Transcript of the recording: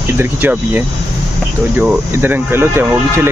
इधर की चाबी है, तो जो इधर अंकल होते हैं वो भी चले।